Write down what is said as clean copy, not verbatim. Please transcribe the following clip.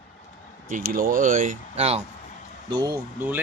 กี่กิโลเอ่ยอ้าว ดูเล